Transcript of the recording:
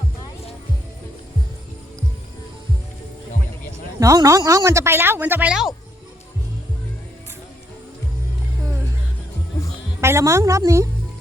น้องน้องน้องมันจะไปแล้ว มันจะไปแล้ว ไปแล้วมั้งรอบนี้